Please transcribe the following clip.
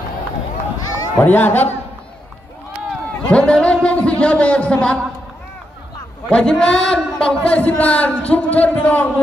ขออนุญาตครับ ผมได้ลงธงสีเขียวโบกสะบัด ไว้ทีมงานบั้งไฟ 10 ล้าน ชุมชนพี่น้อง